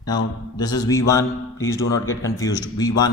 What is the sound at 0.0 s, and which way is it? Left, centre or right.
A man's voice, centre.